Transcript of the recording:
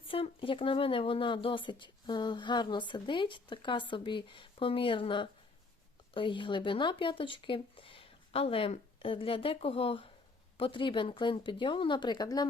Як на мене, вона досить гарно сидить, така собі помірна глибина п'яточки, але для декого потрібен клин підйому. Наприклад, для